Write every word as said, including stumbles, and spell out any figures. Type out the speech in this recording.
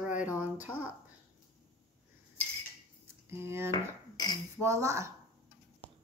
Right on top. And voila.